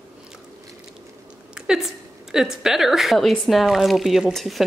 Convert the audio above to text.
It's better. At least now I will be able to finish.